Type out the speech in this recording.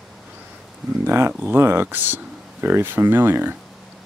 And that looks very familiar.